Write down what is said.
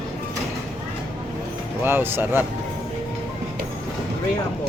Wow, sarap. Graham.